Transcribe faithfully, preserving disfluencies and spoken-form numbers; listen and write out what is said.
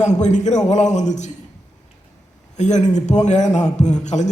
அங்கே போய் நிற்கிறேன், ஓலா வந்துச்சு. ஐயா நீங்கள் போங்க, நான் இப்போ கலைஞர்.